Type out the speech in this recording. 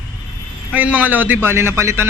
Ayun mga lodi, bali napalitan.